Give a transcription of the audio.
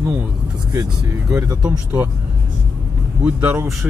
Ну, так сказать, говорит о том, что будет дорога.